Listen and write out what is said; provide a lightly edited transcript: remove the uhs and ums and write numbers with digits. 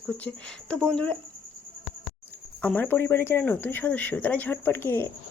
করছে। তো বন্ধুরা, আমার পরিবারে যারা নতুন সদস্য তারা ঝটপট গিয়ে।